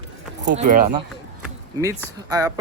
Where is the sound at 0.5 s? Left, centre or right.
Right.